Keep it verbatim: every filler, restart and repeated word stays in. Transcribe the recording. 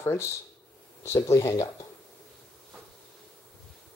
Conference, simply hang up.